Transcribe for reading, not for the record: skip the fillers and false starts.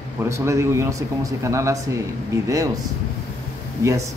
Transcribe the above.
Por eso le digo, yo no sé cómo ese canal hace videos. Y es.